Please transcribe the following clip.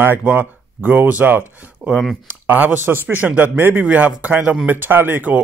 Magma goes out. I have a suspicion that maybe we have kind of metallic or